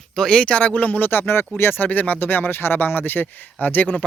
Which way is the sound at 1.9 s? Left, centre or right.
Left.